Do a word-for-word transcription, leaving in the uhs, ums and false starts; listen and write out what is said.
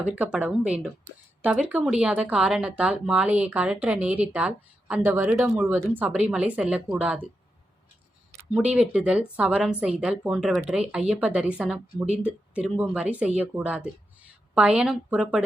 தவிர்க்கப்படவும் வேண்டும். தவிர்க்க முடியாத காரணத்தால் மாலையை கழற்ற நேரிட்டால் அந்த வருடம் முழுவதும் சபரிமலை செல்லக்கூடாது. முடிவெட்டுதல், சவரம் செய்தல் போன்றவற்றை ஐயப்ப தரிசனம் முடிந்து திரும்பும் வரை செய்யக்கூடாது. பயணம் புறப்படு.